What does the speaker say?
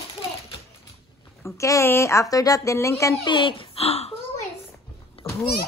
Okay, after that, then Lincoln pick. Who is Oh.